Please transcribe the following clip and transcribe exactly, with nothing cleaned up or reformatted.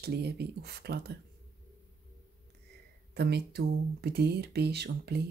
Liebe aufgeladen. Damit du bei dir bist und bleibst.